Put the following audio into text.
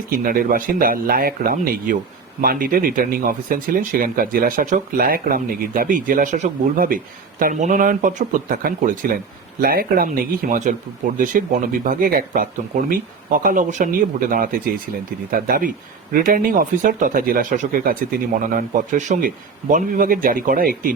কিন্নারের বাসিন্দা লায়ক রাম নেগিও। মান্ডিতে returning officer ছিলেন সেখানকার জেলাশাসক লায়ক রাম নেগির দাবি, জেলাশাসক ভুলভাবে তার মনোনয়নপত্র প্রত্যাখ্যান করেছিলেন। লায়ক রাম নেগি হিমাচল প্রদেশের বন বিভাগের এক প্রাক্তন কর্মী। অকাল অবসর নিয়ে ভোটে দাঁড়াতে চেয়েছিলেন তিনি। তার দাবি, রিটার্নিং অফিসার তথা জেলাশাসকের কাছে তিনি মনোনয়নপত্রের সঙ্গে বন বিভাগের জারি করা একটি